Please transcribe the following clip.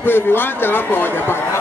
Viwanja alafu hawajapata.